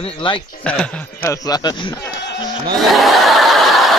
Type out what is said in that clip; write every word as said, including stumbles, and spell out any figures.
Like.